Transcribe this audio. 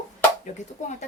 이렇게 뚜껑을 딱.